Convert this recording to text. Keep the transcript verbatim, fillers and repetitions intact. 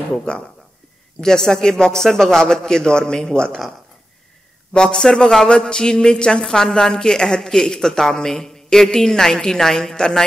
होगा, जैसा कि बॉक्सर बगावत के दौर में हुआ था। बॉक्सर बगावत चीन में चंग खानदान के अहद के इख्तिताम में अठारह सौ निन्यानवे।